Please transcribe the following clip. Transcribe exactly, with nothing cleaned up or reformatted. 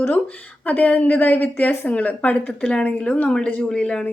അതേ അതിന്റേതായ വ്യത്യാസങ്ങൾ പഠിത്തത്തിലാണെങ്കിലും നമ്മളുടെ ജോലിയിലാണെങ്കിലും.